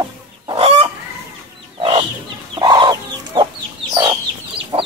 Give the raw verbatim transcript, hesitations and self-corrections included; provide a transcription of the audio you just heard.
(no speech)